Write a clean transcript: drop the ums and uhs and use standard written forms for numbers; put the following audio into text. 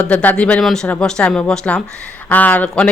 দাদির বাড়ির মানুষেরা বসছে, আমিও বসলাম। আর অনেক।